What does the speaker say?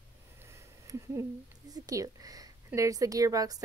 This is cute. There's the gearbox.